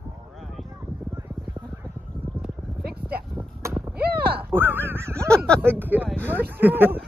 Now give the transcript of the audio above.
Big step. Yeah. Nice. First stroke.